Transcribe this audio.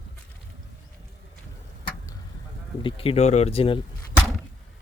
Dickey door original.